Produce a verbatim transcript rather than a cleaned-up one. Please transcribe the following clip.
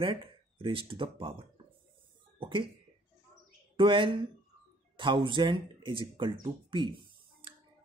Raised to the power two. Okay, twelve thousand is equal to P.